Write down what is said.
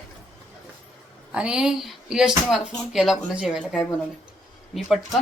आणि यशने मला फोन केला, बोला जेवायला काय बनवलं. मी पटकन.